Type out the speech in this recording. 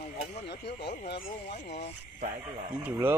Phụng nó nhỏ xíu tuổi khoe của mấy mà. Phải cái lò. Những chiều lứa.